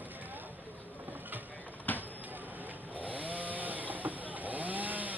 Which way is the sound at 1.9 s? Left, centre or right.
Left.